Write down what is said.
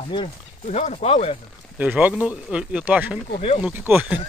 Tu joga no qual, Wesley? Eu jogo no. Eu tô achando. No que correu? No que correu.